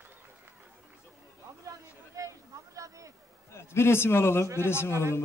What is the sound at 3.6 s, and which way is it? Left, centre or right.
A man's voice, left.